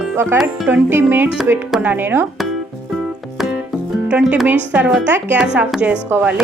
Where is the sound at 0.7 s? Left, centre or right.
Right.